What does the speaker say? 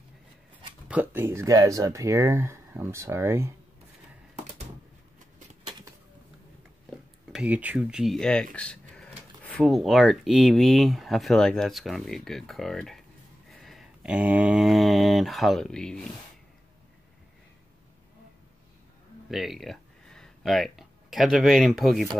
Put these guys up here. I'm sorry. Pikachu GX. Full Art Eevee. I feel like that's going to be a good card. And Holo Eevee. There you go. Alright. Captivating Pokepuff.